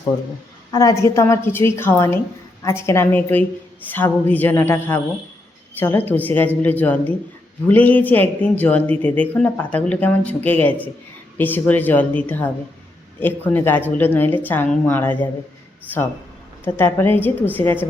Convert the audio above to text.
করব। আর আজকে তো আমার কিছুই খাওয়া নেই, আজকে আমি একটু ওই সাবু ভিজানোটা খাবো। চলো তুলসী গাছগুলো জল দিই। ভুলে গিয়েছি একদিন জল দিতে, দেখুন না পাতাগুলো কেমন ঝুঁকে গেছে, বেশি করে জল দিতে হবে এক্ষুনি গাছগুলো, নইলে চাং মারা যাবে সব। তো তারপরে এই যে তুলসী গাছে।